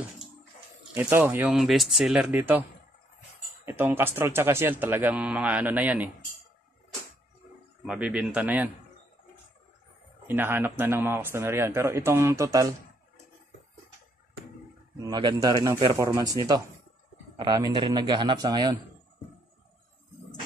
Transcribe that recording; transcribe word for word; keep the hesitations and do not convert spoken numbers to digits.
Ito, yung best seller dito. Itong Castrol tsaka Shell, talagang mga ano na yan eh. Mabibenta na yan. Hinahanap na ng mga customer yan. Pero itong Total, maganda rin ang performance nito. Marami na rin naghahanap sa ngayon.